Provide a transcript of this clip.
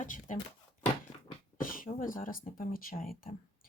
Бачите, що ви зараз не помічаєте.